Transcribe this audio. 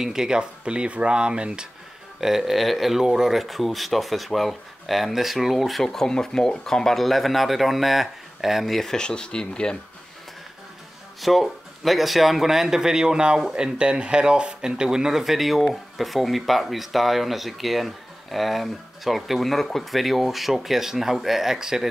Gig, I believe, RAM, and a load of other cool stuff as well. This will also come with Mortal Kombat 11 added on there, the official Steam game. So, like I say, I'm going to end the video now and then head off and do another video before my batteries die on us again. So I'll do another quick video showcasing how to exit.